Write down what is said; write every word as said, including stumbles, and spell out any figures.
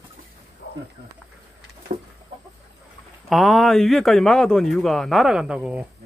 아, 이 위에까지 막아둔 이유가 날아간다고.